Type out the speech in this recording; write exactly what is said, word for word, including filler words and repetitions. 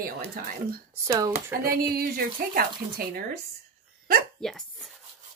At one time. So true. And then you use your takeout containers. Yes.